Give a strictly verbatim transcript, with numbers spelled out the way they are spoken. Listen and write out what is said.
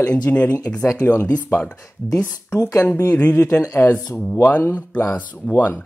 Engineering exactly on this part. This two can be rewritten as one plus one.